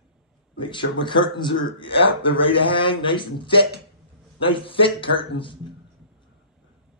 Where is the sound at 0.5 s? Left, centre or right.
Centre.